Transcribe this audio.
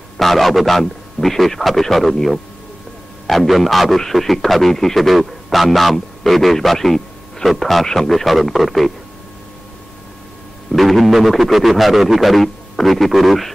তার অবদান বিশেষভাবে স্মরণীয়। একজন আদর্শ শিক্ষাবিদ হিসেবেও তার নাম এই দেশবাসী শ্রদ্ধার সঙ্গে স্মরণ করবে। বিভিন্নমুখী প্রতিভার অধিকারী কৃতি পুরুষ।